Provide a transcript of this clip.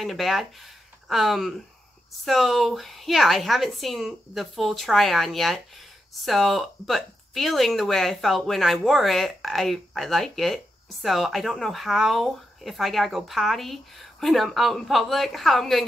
Of bad. So yeah, I haven't seen the full try on yet. So, but feeling the way I felt when I wore it, I like it. So I don't know how, if I gotta go potty when I'm out in public, how I'm gonna